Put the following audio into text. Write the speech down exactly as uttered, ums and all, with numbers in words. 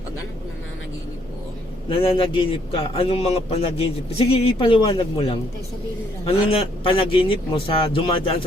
Pag ano po, nananaginip po. Nananaginip ka. Anong mga panaginip? Sige, ipaliwanag mo lang. Tayo sabihin mo lang. Ano na panaginip mo sa dumadaan sa